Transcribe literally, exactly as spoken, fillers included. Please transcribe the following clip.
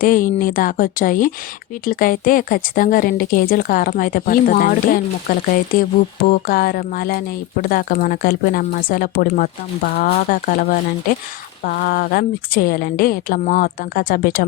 ఇన్ని దాకా వచ్చాయి. వీటికైతే ఖచ్చితంగా రెండు కేజీల కారం అయితే పడుతుంది. మామిడికాయ ముక్కలకైతే ఉప్పు, కారం, అలానే ఇప్పుడు దాకా మనం కలిపిన మసాలా పొడి మొత్తం బాగా కలవాలంటే బాగా మిక్స్ చేయాలండి. ఇట్లా మొత్తం కచాబిచా.